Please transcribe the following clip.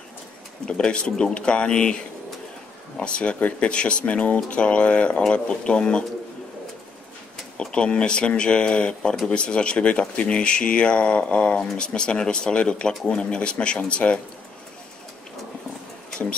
Dobrý vstup do utkání, asi takových 5-6 minut, ale potom myslím, že Pardubice začaly být aktivnější a my jsme se nedostali do tlaku, neměli jsme šance. Myslím.